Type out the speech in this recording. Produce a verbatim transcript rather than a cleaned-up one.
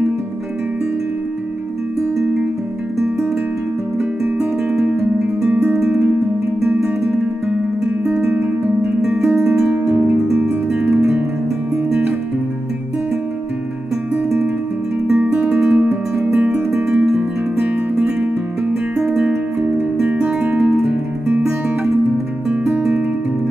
(no speech)